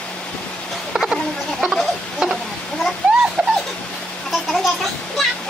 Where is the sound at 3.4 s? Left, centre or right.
Centre.